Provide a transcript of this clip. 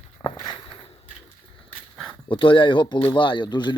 Ото я його поливаю, дуже.